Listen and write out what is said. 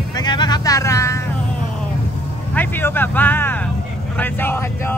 เป็นไงบ้างครับดารา ให้ feel แบบว่า racing.